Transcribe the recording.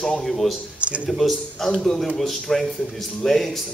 Strong he was. He had the most unbelievable strength in his legs.